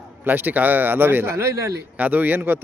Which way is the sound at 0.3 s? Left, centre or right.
Right.